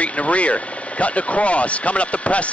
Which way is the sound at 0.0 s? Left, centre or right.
Left.